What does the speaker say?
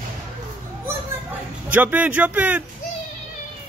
Jump in, jump in!